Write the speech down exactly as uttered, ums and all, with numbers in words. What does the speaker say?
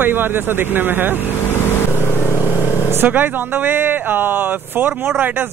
Five are जैसा दिखने में है। So guys, on the way, uh, four more riders.